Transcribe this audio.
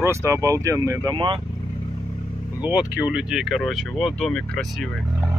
Просто обалденные дома. Лодки у людей, короче. Вот домик красивый.